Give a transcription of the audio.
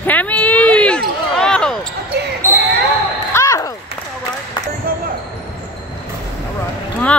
Cammy! Oh! Oh! All right. All right. Come on.